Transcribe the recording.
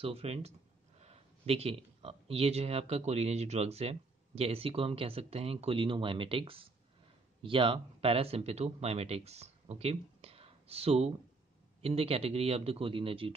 So friends देखिए, ये जो है आपका कोलिनर्जिक ड्रग्स है, या इसी को हम कह सकते हैं कोलिनोमाइमेटिक्स या parasympathomimetics. Okay, so in the category of the cholinergic